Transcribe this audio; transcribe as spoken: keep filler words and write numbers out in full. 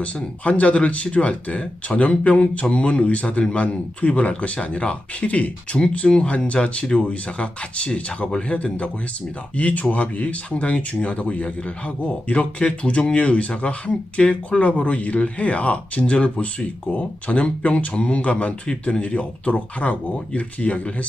것은 환자들을 치료할 때 전염병 전문 의사들만 투입을 할 것이 아니라 필히 중증 환자 치료 의사가 같이 작업을 해야 된다고 했습니다. 이 조합이 상당히 중요하다고 이야기를 하고 이렇게 두 종류의 의사가 함께 콜라보로 일을 해야 진전을 볼 수 있고 전염병 전문가만 투입되는 일이 없도록 하라고 이렇게 이야기를 했습니다.